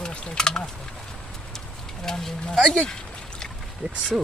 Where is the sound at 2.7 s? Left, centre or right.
Left.